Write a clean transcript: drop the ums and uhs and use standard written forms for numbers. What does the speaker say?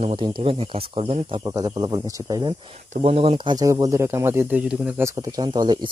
অনুমতি নিতে হবে, কাজ করবেন, তারপর কাজের ফলাফল নিশ্চয়ই পাইবেন। তো বন্ধুগণ, কাজ আগে বলতে রাখি, আমাদের দিয়ে যদি কোনো কাজ করতে চান তাহলে।